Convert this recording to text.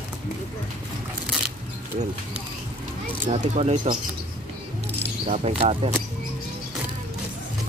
Ayun. Natin kung ano ito. Wala pa yung cutter.